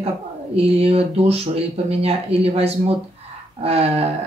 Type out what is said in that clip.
Или ее душу, или поменяют, или возьмут.